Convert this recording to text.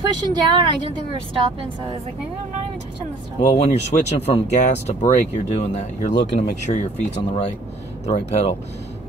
Pushing down, I didn't think we were stopping, so I was like, maybe I'm not even touching this stuff. Well, when you're switching from gas to brake, you're doing that. You're looking to make sure your feet's on the right pedal.